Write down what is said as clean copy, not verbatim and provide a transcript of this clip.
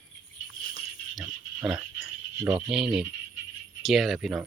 ครับ นั่นน่ะ ดอกใหญ่นี่แก่แล้วพี่น้อง